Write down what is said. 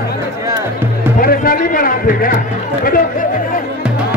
परेशानी बढ़ाते क्या?